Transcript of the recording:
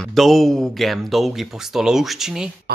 Dolgi postolovščini.